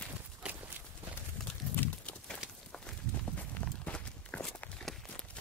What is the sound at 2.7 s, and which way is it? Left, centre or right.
Walk, centre.